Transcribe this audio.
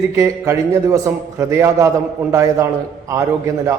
ഇരിക്കെ കഴിഞ്ഞ ദിവസം ഹൃദയാഘാതം ഉണ്ടായതാണ് ആരോഗ്യനില.